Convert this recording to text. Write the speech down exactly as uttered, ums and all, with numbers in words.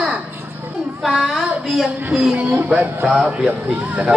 ฟ้าเวียงพิง แว่นฟ้าเวียงพิงนะครับ